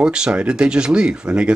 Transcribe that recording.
Excited, they just leave and they get